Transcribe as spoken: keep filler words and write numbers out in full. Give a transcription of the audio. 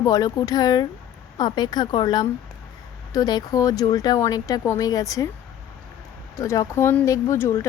বলক ওঠার অপেক্ষা করলাম। তো দেখো ঝোলটাও অনেকটা কমে গেছে। তো যখন দেখবো ঝোলটা।